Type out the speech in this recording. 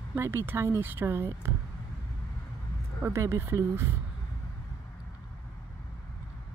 Might be Tiny Stripe or Baby Floof.